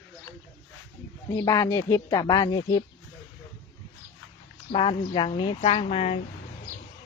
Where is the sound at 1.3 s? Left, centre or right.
Centre.